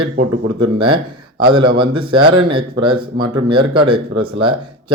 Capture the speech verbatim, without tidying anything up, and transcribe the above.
போட்டு கொடுத்துருந்தேன். அதில் வந்து சேரன் எக்ஸ்பிரஸ் மற்றும் ஏற்காடு எக்ஸ்பிரஸில்.